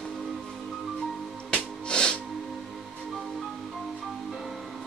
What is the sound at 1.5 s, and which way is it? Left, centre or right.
Music, left.